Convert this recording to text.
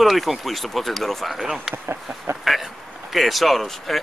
Lo riconquisto potendolo fare, no? Che è Soros?